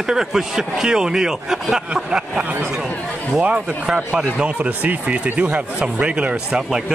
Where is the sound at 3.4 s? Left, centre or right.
Centre.